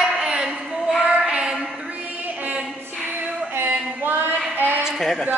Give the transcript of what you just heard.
And 4 and 3 and 2 and 1 and go.